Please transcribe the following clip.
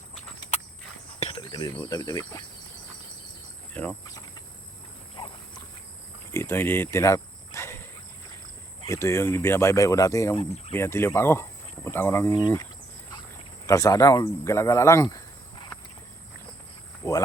Tabi, tabi, tabi, tabi. You know? Ito yung binabaybay ko dati nung binatilyo pa ako. Pupunta ako ng kalsada, gala-gala lang. Wala.